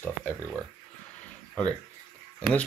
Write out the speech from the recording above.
Stuff everywhere. Okay, in this